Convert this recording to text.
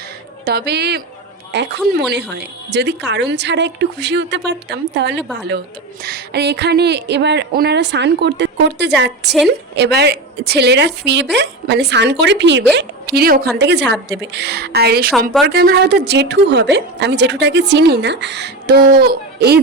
তবে এখন মনে হয় যদি কারণ ছাড়া একটু খুশি হতে পারতাম তাহলে ভালো হতো। আর এখানে এবার ওনারা স্নান করতে করতে যাচ্ছেন, এবার ছেলেরা ফিরবে, মানে স্নান করে ফিরবে, ফিরে ওখান থেকে ঝাঁপ দেবে। আর এই সম্পর্কে আমার হয়তো জেঠু হবে, আমি জেঠুটাকে চিনি না। তো এই।